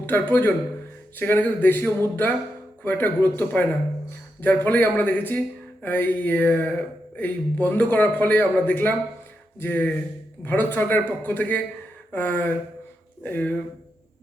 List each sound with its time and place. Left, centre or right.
0.0 s speech: left